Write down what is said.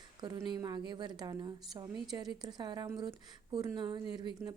करुनी मागे वरदान. स्वामी चरित्र सारामृत पूर्ण निर्विघ्न.